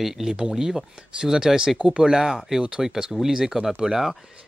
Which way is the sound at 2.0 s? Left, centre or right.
Centre.